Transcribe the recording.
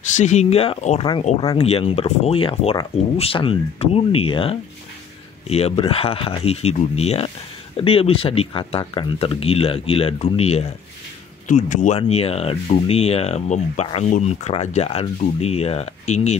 Sehingga orang-orang yang berfoya-foya urusan dunia, ya berhahahihi dunia, dia bisa dikatakan tergila-gila dunia. Tujuannya dunia, membangun kerajaan dunia, ingin